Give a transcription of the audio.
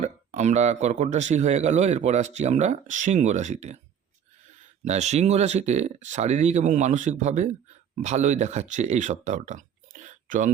আমরা কর্কট রাশি হয়ে গেল, এরপর আসছি আমরা সিংহ রাশিতে। না, সিংহ রাশিতে শারীরিক এবং মানসিকভাবে ভালোই দেখাচ্ছে এই সপ্তাহটা।